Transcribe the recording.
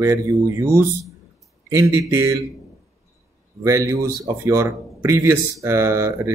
Where you use in detail values of your previous